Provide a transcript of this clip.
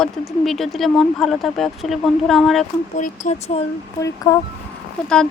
প্রত্যেকদিন ভিডিও দিলে মন ভালো থাকবে। অ্যাকচুয়ালি বন্ধুরা, আমার এখন পরীক্ষা, তো তার।